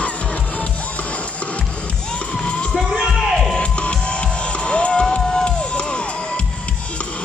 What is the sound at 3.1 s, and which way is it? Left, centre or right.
Crowd, centre.